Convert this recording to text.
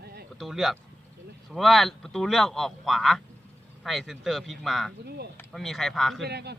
ประตูเลือก สมมติว่าประตูเลือกออกขวา ให้เซนเตอร์พลิกมา ไม่มีใครพาขึ้น